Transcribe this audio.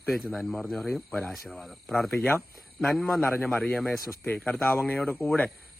പ്രത്യേകിച്ച് നന്മ നിറഞ്ഞ ഒരാശീർവാദം. പ്രാർത്ഥിക്കാം. നന്മ നിറഞ്ഞ മറിയമേ സ്വസ്തി, കർത്താവ് അങ്ങയോട് കൂടെ.